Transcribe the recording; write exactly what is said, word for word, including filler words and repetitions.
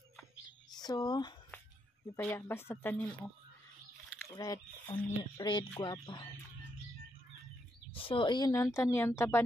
So, bayabas na tanim oh. Red onion, red guava. So, ayun ang tanim, ang taba.